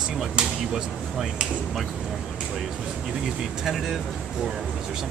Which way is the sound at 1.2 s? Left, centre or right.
Centre.